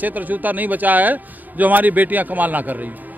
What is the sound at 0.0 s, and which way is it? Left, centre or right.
A man's voice, right.